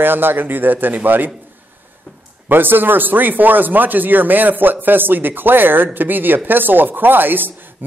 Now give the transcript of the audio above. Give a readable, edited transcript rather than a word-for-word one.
I'm not going to do that to anybody. But it says in verse 3, "For as much as ye are manifestly declared to be the epistle of Christ,